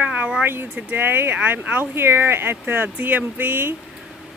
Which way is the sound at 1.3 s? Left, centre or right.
Right.